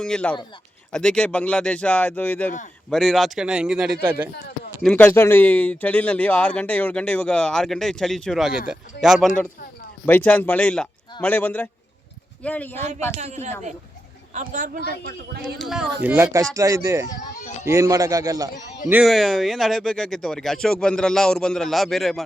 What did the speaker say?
ಇಲ್ಲ ಅವರು. ಅದಕ್ಕೆ ಬಾಂಗ್ಲಾದೇಶ ಅದು ಇದು ಬರೀ ರಾಜಕಾರಣ ಹೆಂಗೆ ನಡೀತಾ ಇದೆ. ನಿಮ್ಮ ಕಷ್ಟ. ಈ ಚಳಿನಲ್ಲಿ 6 ಗಂಟೆ, 7 ಗಂಟೆ, ಇವಾಗ 6 ಗಂಟೆ ಚಳಿ ಶುರು ಆಗೈತೆ. ಯಾರು ಬಂದವರು? ಬೈ ಚಾನ್ಸ್ ಮಳೆ ಇಲ್ಲ, ಮಳೆ ಬಂದರೆ? ಹೇಳಿ, ಏನು ಪರಿಸ್ಥಿತಿ ನಮ್ದು? ಎಲ್ಲ ಕಷ್ಟ ಇದೆ, ಏನು ಮಾಡೋಕ್ಕಾಗಲ್ಲ. ನೀವು ಏನು ಹೇಳಬೇಕಾಗಿತ್ತು ಅವ್ರಿಗೆ? ಅಶೋಕ್ ಬಂದ್ರಲ್ಲ, ಅವ್ರು ಬಂದ್ರಲ್ಲ, ಬೇರೆ.